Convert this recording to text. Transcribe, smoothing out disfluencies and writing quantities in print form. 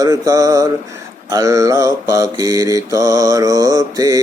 দরকার। আল্লাহ পাকের তরফ।